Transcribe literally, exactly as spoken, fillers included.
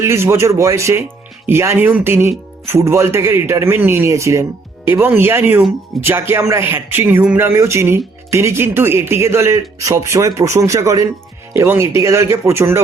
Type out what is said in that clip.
চল্লিশ বছর বয়সে ইয়ান হিউম তিনি ফুটবল থেকে রিটায়ারমেন্ট নিয়ে নিয়েছিলেন। এবং ইয়ান হিউম, যাকে আমরা হ্যাট্রিক হিউম নামেও চিনি, তিনি কিন্তু এটিকে দলের সবসময় প্রশংসা করেন এবং এটিকে দলকে প্রচণ্ড।